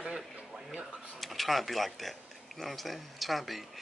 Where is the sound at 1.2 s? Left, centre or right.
Centre.